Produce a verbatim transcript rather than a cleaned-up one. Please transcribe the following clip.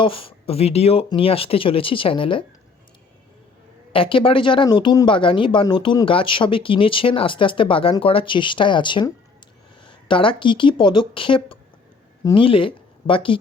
Of video নিয়ে আসতে চলেছি চ্যানেলে। একেবারে যারা নতুন বাগানি বা নতুন গাছ সবে কিনেছেন, আস্তে আস্তে বাগান করার চেষ্টায় আছেন, তারা কি কি পদক্ষেপ নিলে বা কী।